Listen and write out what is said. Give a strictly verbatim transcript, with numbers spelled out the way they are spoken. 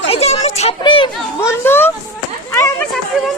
এই যে আমার ছাত্রী বন্ধু, আর আমার ছাত্রী বন্ধু।